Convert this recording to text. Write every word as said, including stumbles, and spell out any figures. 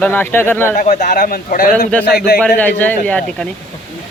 नाश्ता करणार, परत उद्या सा- दुपारी जायचं आहे या ठिकाणी.